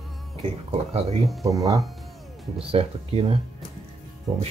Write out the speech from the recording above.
Ok, colocado aí, vamos lá. Tudo certo aqui, né? Vamos.